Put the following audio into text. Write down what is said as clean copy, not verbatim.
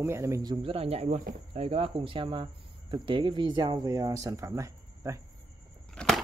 Mẹ nhà mình dùng rất là nhạy luôn. Đây các bác cùng xem thực tế cái video về sản phẩm này. Đây.